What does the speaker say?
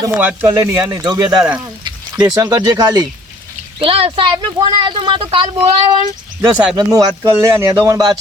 તો હું વાત કરી લે નિહાર નહીં જઉં બે દાડા. લેસન કરજે ખાલી. પેલા સાહેબ નો ફોન આવ્યો તો મારે તો કાલ બોલાયો ને. જો સાહેબ ને હું વાત કરી લે અને તો મને બાદ.